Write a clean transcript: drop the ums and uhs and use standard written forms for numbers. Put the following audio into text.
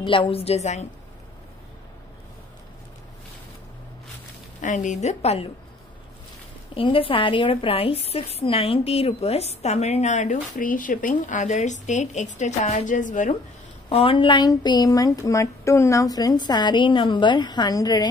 Blouse design and இது பல்லு. இந்த சாரியோட price 690 rupees. Tamil Nadu free shipping, other state extra charges வரும். ஆன்லைன் பேமெண்ட் மட்டும்தான் friends. Saree number 100.